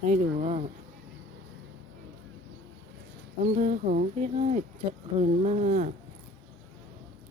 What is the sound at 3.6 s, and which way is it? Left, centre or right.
Speech, right.